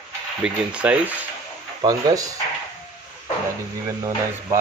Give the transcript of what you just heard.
Big in size. Pangas, that is even known as